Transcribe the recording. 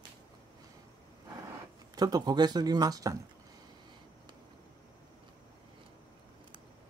ちょっと焦げすぎましたね。